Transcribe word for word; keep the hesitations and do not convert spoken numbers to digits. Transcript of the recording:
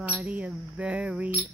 Body a very